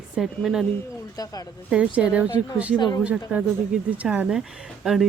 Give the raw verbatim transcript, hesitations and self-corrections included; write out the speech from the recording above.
Excitement आणि उलटा काढत. त्याच्या चेहऱ्यावरची खुशी बघू शकता तुम्ही, किती छान आहे. आणि.